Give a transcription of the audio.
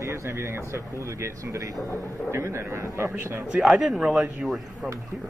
Ideas and everything. It's so cool to get somebody doing that around here. I appreciate it. See, I didn't realize you were from here.